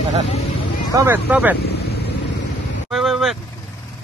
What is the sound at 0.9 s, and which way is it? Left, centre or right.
Speech, centre.